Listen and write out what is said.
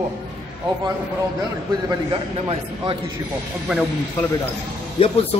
Ó, o farol dela, depois ele vai ligar, né? Mas olha aqui, Chico, ó, olha o painel bonito, fala a verdade. E a posição